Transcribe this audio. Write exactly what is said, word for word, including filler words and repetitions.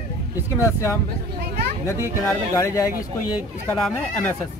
इसकी मदद से हम नदी के किनारे में गाड़ी जाएगी। इसको ये इसका नाम है M S S.